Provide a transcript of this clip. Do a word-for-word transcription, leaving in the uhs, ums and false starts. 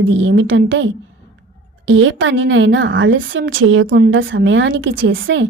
అది ఏమిటంటే, ఏ పనినైనా ఆలస్యం చేయకుండా సమయానికి చేస్తే.